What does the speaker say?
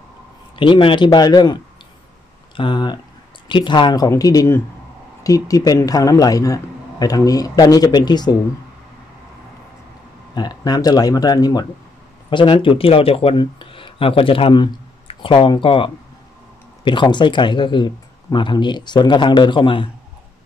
ทีนี้มาอธิบายเรื่อง ทิศทางของที่ดิน ที่เป็นทางน้ำไหลนะฮะไปทางนี้ ด้านนี้จะเป็นที่สูง น้ำจะไหลมาด้านนี้หมด เพราะฉะนั้นจุดที่เราจะควรจะทำคลองก็ เป็นคลองไส้ไก่ก็คือมาทางนี้สวนกับทางเดินเข้ามา